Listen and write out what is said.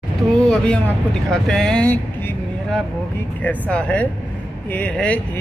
तो अभी हम आपको दिखाते हैं कि मेरा बोगी कैसा है। ये है।